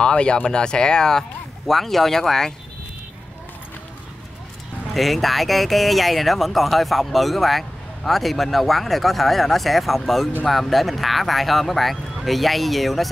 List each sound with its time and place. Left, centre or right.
0.0 s speech: centre
4.9 s speech: centre